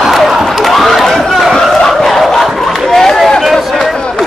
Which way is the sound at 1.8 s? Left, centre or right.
Centre.